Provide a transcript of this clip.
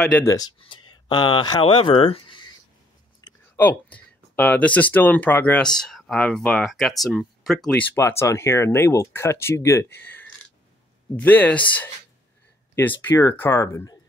I did this. However, this is still in progress. I've got some prickly spots on here and they will cut you good. This is pure carbon.